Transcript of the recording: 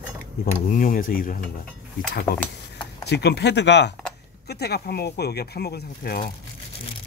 이건 응용해서 일을 하는 거야. 이 작업이. 지금 패드가 끝에가 파먹었고 여기가 파먹은 상태예요.